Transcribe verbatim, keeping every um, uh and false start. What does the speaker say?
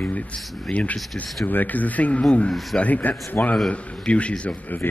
It's, the interest is still there because the thing moves. I think that's one of the beauties of, of the